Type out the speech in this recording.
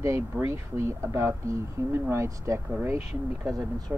Today briefly about the Human Rights Declaration, because I've been sort